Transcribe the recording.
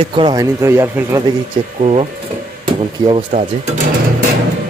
Check করা হয়নি, তো এয়ার ফিল্টারটা দেখি চেক করবো এখন কী অবস্থা আছে।